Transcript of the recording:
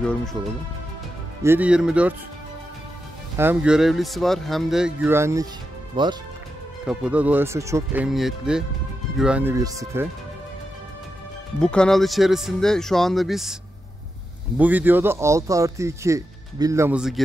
Görmüş olalım. 7/24 hem görevlisi var hem de güvenlik var kapıda. Dolayısıyla çok emniyetli, güvenli bir site. Bu kanal içerisinde şu anda biz bu videoda 6+2 villamızı